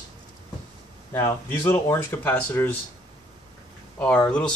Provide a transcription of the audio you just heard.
Now, these little orange capacitors are little